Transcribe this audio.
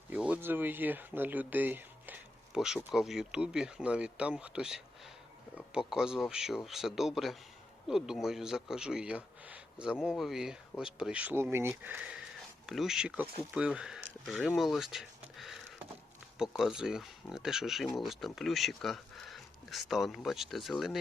І отзывы є на людей. Пошукав в Ютубі, навіть там хтось показував, що все добре. Ну, думаю, закажу, і я замовив її. Ось прийшло мені, плющика купив, жимолость. Показую. Не те, що жимолость, там плющика, стан. Бачите, зелений.